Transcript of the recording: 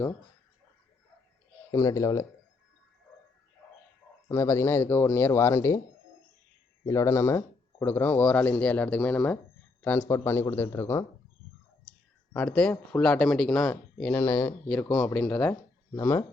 Humidity level நம்ம பார்த்திங்கன்னா இதுக்கு 1 இயர் வாரண்ட்டி பில்லோட நம்ம கொடுக்குறோம். ஓவரால் இந்தியா எல்லா இடத்துக்குமே நம்ம டிரான்ஸ்போர்ட் பண்ணி கொடுத்துட்ருக்கோம். அடுத்து ஃபுல் ஆட்டோமேட்டிக்னால் என்னென்ன இருக்கும் அப்படின்றத நம்ம.